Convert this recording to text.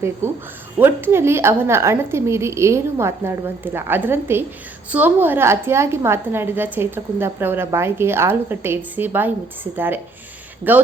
ಬೇಕು. ಒಟ್ಟಿನಲ್ಲಿ ಅವನ ಅಣತೆ ಮೀರಿ ಏನೂ ಮಾತನಾಡುವಂತಿಲ್ಲ. ಅದರಂತೆ ಸೋಮವಾರ ಅತಿಯಾಗಿ ಮಾತನಾಡಿದ ಚೈತ್ರ ಕುಂದಾಪುರ ಅವರ ಬಾಯಿಗೆ ಆಲೂಗಡ್ಡೆ ಇರಿಸಿ ಬಾಯಿ ಮುಚ್ಚಿಸಿದ್ದಾರೆ.